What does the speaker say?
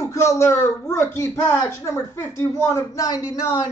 Color rookie patch number 51 of 99.